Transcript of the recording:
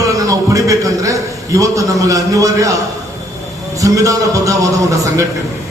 ನಾವು ಪಡಿಬೇಕಂದ್ರೆ ಇವತ್ತು ನಮಗೆ ಅನಿವಾರ್ಯ ಸಂವಿಧಾನಬದ್ಧವಾದ ಒಂದು ಸಂಘಟನೆ.